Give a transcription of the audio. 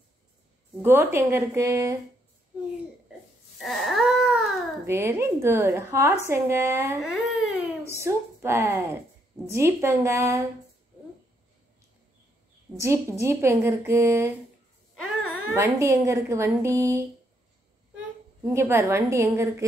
Code எங்க இருக்கு? Very good. Hours எங்க? சூப்பர். ஜீப் எங்க? ஜீப் எங்க இருக்கு? வண்டி எங்க இருக்கு? வண்டி இங்க பாரு, வண்டி எங்க இருக்கு?